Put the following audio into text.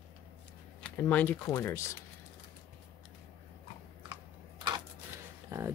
And mind your corners.